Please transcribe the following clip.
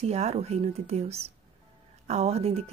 O reino de Deus. A ordem de